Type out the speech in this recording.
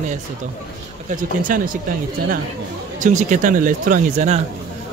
에서도 아까 저 괜찮은 식당 있잖아. 정식 괜찮은 레스토랑이잖아.